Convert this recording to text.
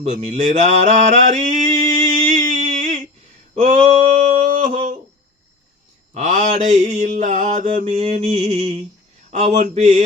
இல்லை ராராரி. ஓஹோ, ஆடை இல்லாத மேனி அவன்.